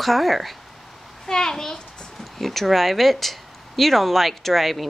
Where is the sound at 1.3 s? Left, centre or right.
Centre.